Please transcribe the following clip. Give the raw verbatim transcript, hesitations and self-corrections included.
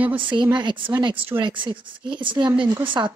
वो सेम है x one, x to और एक्स सिक्स की, इसलिए हमने इनको साथ।